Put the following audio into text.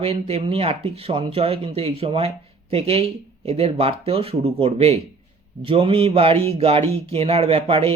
তেমনি আর্থিক সঞ্চয় কিন্তু এই সময় থেকেই এদের বাড়তেও শুরু করবে। জমি, বাড়ি, গাড়ি কেনার ব্যাপারে।